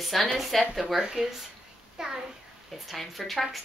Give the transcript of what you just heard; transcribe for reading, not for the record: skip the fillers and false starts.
Sun is set, the work is done. It's time for trucks.